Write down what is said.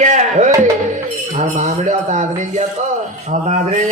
ఏయ్, ఆ మామిడి ఆ తాతనేం చేస్తావు? ఆ తాతనే.